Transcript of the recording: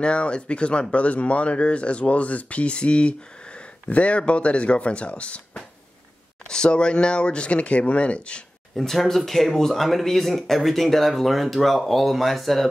Now, it's because my brother's monitors as well as his PC, they're both at his girlfriend's house. So right now, we're just going to cable manage. In terms of cables, I'm going to be using everything that I've learned throughout all of my setup.